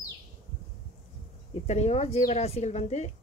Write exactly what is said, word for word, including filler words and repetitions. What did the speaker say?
எத்தனையோ ஜீவராசிகள் வந்து.